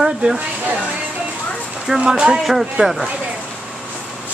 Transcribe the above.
Ahead, dear. Sure, my picture is better.